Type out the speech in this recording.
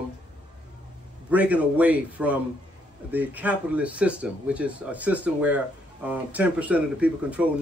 Breaking away from the capitalist system, which is a system where 10% of the people control